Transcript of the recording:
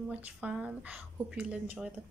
Much fun. Hope you'll enjoy the